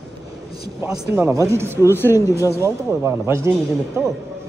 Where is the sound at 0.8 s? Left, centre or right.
Centre.